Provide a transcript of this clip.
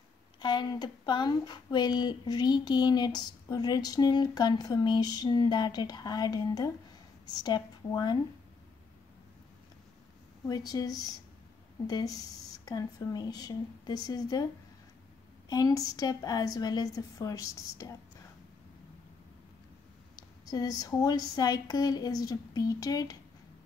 And the pump will regain its original conformation that it had in the step 1, which is this conformation. This is the end step as well as the first step. So this whole cycle is repeated.